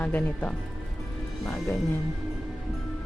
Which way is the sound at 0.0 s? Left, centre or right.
Left.